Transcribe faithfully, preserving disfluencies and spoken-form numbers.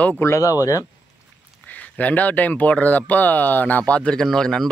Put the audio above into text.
அளவுக்குள்ளே தான் வரும். ரெண்டாவது டைம் போடுறதப்போ நான் பார்த்துருக்கேன் இன்னொரு நண்பர்.